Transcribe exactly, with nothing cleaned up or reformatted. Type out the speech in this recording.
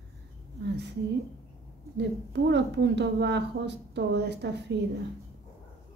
Así, de puros puntos bajos toda esta fila.